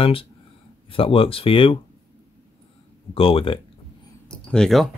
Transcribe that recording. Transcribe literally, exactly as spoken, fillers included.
If that works for you, go with it. There you go.